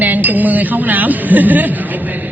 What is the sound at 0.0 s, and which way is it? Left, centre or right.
Speech, right.